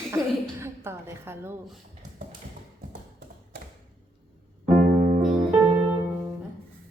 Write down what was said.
ต่อเลยค่ะลูก